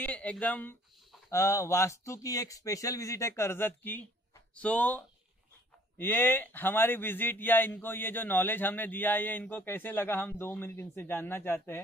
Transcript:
एकदम वास्तु की एक स्पेशल विजिट है कर्जत की। सो ये हमारी विजिट या इनको ये जो नॉलेज हमने दिया है, ये इनको कैसे लगा, हम 2 मिनट इनसे जानना चाहते हैं।